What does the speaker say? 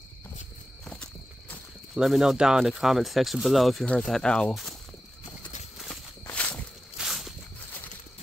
Let me know down in the comment section below if you heard that owl.